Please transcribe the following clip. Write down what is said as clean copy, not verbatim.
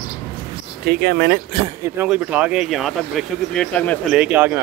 ठीक है, मैंने इतना कुछ बिठा के यहाँ तक ब्रशों की प्लेट तक मैं इसको लेके आ गया।